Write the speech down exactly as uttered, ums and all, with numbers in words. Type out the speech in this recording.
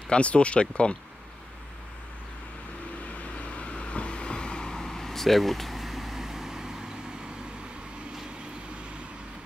Ganz durchstrecken, komm. Sehr gut.